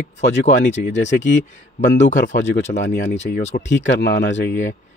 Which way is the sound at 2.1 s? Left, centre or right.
Left.